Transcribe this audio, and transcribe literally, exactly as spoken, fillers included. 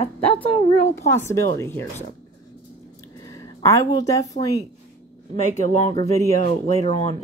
That's a real possibility here. So I will definitely make a longer video later on.